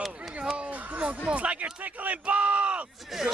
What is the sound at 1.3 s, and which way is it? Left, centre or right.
Speech, right.